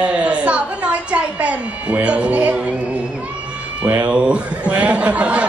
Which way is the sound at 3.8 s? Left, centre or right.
Right.